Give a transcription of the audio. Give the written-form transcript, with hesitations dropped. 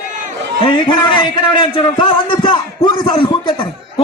ಏ, ಈ ಕಡೆ ಹೊಡಿ, ಈ ಕಡೆ ಹೊಡಿ ಒಂಚೂರು. ಸರ್, ಒಂದ್ ನಿಮಿಷ ಕೂಗ್ರಿ ಸರ್, ಇಲ್ಲಿ ಕೂಗ್ ಕೇಳ್ತಾರೆ.